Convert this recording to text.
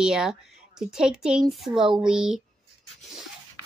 To take things slowly.